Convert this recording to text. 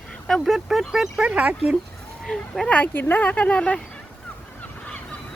เอาเป็ด เป็ด เป็ด เป็ดหากิ๋น เป็ดหากิ๋นนะคะ ขนาดเลย